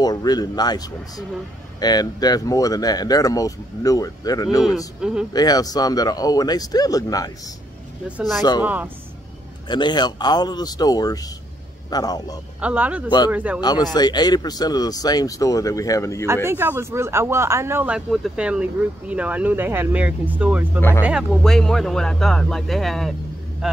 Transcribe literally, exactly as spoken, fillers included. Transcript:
Really nice ones. Mm-hmm. And there's more than that. And they're the most newest. They're the newest. Mm-hmm. They have some that are old and they still look nice. It's a nice So- mosque. And they have all of the stores, not all of them. A lot of the stores that we But I'm gonna have. say eighty percent of the same stores that we have in the U S. I think I was really, well, I know like with the family group, you know, I knew they had American stores, but like Uh-huh. they have way more than what I thought. Like they had